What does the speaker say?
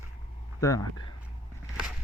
Так.